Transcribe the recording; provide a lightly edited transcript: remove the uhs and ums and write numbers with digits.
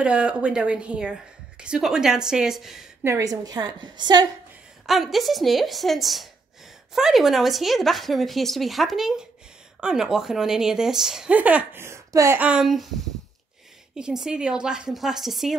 Put a window in here because we've got one downstairs. No reason we can't. So this is new since Friday when I was here. The bathroom appears to be happening. I'm not walking on any of this. But you can see the old lath and plaster ceiling.